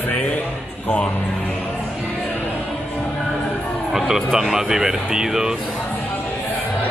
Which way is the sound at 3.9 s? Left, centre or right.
Centre.